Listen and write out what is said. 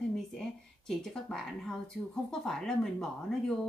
Thì mình sẽ chỉ cho các bạn how to, không có phải là mình bỏ nó vô.